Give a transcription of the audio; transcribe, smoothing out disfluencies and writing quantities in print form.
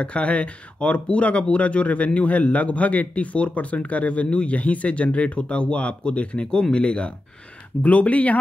रखा है और पूरा का पूरा जो रेवेन्यू है लगभग 84% का रेवेन्यू यहीं से जनरेट होता हुआ आपको देखने को मिलेगा। ग्लोबली यहाँ।